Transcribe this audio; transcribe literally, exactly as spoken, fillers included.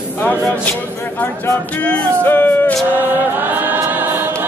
Akasoze angijabhise.